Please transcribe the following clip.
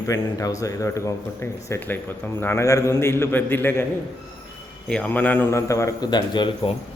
Independent house ఏదో ఒకటి కొనుక్కుంటే సెటిల్ అయిపోతాం. నాన్నగారిది ఉంది ఇల్లు, పెద్ద ఇల్లే, కానీ ఈ అమ్మ నాన్న ఉన్నంత వరకు దాని జోలికోం.